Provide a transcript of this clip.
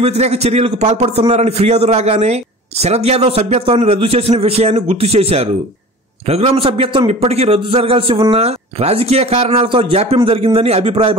వ్యతిరేక చర్యలకు పాల్పడుతున్నారని ఫిర్యాదు రాగానే శరద్ యాదవ్ సభ్యత్వాన్ని రద్దు చేసిన విషయాన్ని గుర్తు చేశారు. రఘురామ సభ్యత్వం ఇప్పటికీ రద్దు జరగాల్సి ఉన్నా రాజకీయ కారణాలతో జాప్యం జరిగిందని అభిప్రాయపడ్డారు.